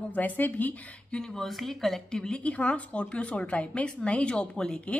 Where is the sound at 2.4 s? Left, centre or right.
Left.